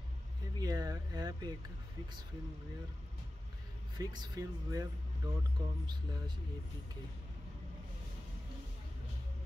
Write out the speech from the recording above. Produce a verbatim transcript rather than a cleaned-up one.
ये भी है ऐप एक fix firmware, fix firmware dot com slash A P K.